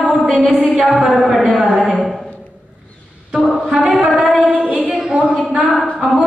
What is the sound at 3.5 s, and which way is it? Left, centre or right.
Music, centre.